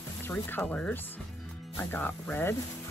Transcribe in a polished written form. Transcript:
Three colors. I got red,